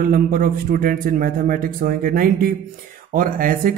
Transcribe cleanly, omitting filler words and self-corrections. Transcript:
Number of students in mathematics होंगे 90। और ऐसे।